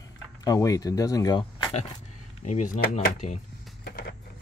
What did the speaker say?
Oh wait, it doesn't go. Maybe it's not 19.